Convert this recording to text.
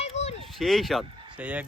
সেই স্বাদ। সেই।